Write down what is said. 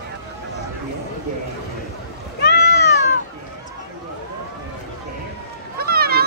Go! Come on,